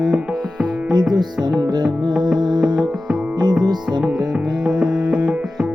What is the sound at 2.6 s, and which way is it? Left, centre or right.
Music, centre.